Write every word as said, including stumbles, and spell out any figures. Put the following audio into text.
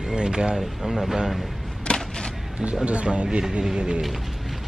You ain't got it. I'm not buying it. I'm just buying. Get it, get it, get it.